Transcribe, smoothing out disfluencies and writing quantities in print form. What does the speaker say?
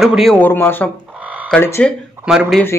மறுபடியும் ஒரு மாதம் கழித்து மறுபடியும்.